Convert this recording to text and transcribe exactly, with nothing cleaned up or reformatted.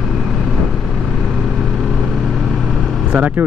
Será que eu